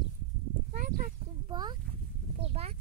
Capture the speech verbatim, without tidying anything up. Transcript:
Vai para o barco, pro barco.